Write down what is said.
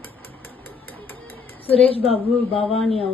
Suresh Babu Bhavani.